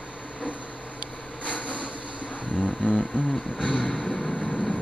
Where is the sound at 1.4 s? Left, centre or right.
Left.